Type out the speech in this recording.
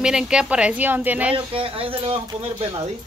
Miren qué presión tiene. Yo que a ese le vamos a poner venadito.